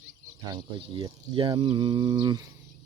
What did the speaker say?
ทางก็เหยียบย่ำ